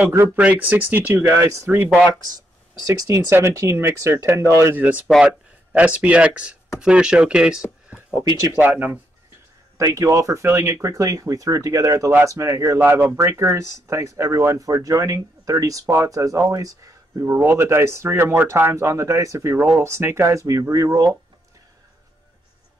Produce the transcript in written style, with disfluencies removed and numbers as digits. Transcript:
Group break, 62 guys, 3 box, 16-17 mixer, $10 a spot, SPX, Fleer Showcase, O-Pee-Chee Platinum. Thank you all for filling it quickly. We threw it together at the last minute here live on Breakers. Thanks everyone for joining. 30 spots as always. We will roll the dice 3 or more times on the dice. If we roll snake eyes, we re-roll.